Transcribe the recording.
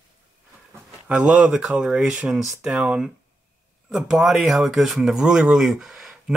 I love the colorations down the body, how it goes from the really, really